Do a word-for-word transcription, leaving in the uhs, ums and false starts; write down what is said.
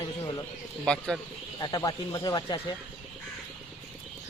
বছর হলো। বাচ্চা? একটা বা তিন বছরের বাচ্চা আছে।